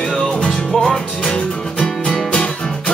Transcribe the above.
Do what you want to.